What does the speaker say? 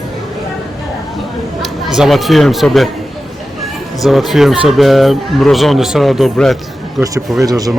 Załatwiłem sobie mrożony sourdough bread. Gościu powiedział, że